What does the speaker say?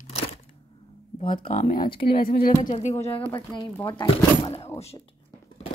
बहुत काम है आज के लिए। वैसे मुझे लगा जल्दी हो जाएगा, बट नहीं, बहुत टाइम लगने वाला है। Oh shit.